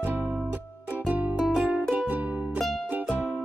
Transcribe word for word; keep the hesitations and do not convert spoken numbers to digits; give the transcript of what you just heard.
(no speech)